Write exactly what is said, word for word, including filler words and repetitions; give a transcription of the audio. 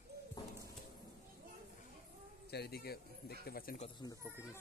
চারিদিকে দেখতে পাচ্ছেন কত সুন্দর প্রকৃতি।